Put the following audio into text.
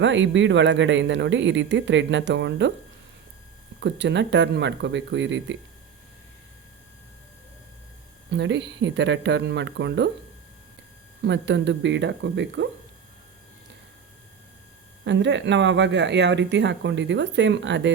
ಈ ಬೀಡ್ ಒಳಗಡೆಯಿಂದ ನೋಡಿ ಈ ರೀತಿ ಥ್ರೆಡ್ನ ತೊಗೊಂಡು ಕುಚ್ಚನ್ನು ಟರ್ನ್ ಮಾಡ್ಕೋಬೇಕು. ಈ ರೀತಿ ನೋಡಿ, ಈ ಥರ ಟರ್ನ್ ಮಾಡಿಕೊಂಡು ಮತ್ತೊಂದು ಬೀಡ್ ಹಾಕೋಬೇಕು. ಅಂದರೆ ನಾವು ಆವಾಗ ಯಾವ ರೀತಿ ಹಾಕ್ಕೊಂಡಿದ್ದೀವೋ ಸೇಮ್ ಅದೇ.